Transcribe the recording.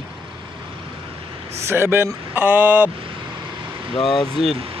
7 Up Brazil.